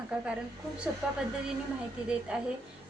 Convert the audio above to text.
नका, कारण खूप सोप्या पद्धतीने माहिती देत आहे.